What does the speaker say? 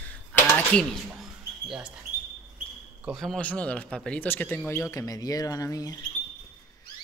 Aquí mismo. Ya está. Cogemos uno de los papelitos que tengo yo, que me dieron a mí.